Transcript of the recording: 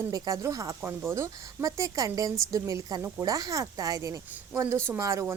ಬೇಕಾದರೂ ಹಾಕ್ಕೊಳ್ಬೋದು. ಮತ್ತು ಕಂಡೆನ್ಸ್ಡ್ ಮಿಲ್ಕನ್ನು ಕೂಡ ಹಾಕ್ತಾ ಇದ್ದೀನಿ. ಒಂದು ಸುಮಾರು.